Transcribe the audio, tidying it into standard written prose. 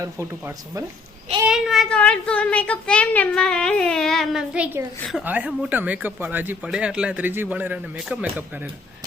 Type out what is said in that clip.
Photo પાડશું, ભલે. એમાં તો અડધો મેકઅપ તો એમને એમ એમ થઈ ગયો. આયા મોટા મેકઅપ વાળા હજી પડ્યા એટલે ત્રીજી ભણે અને મેકઅપ મેકઅપ કરેલા.